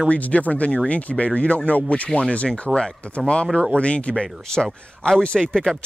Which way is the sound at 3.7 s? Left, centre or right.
Left.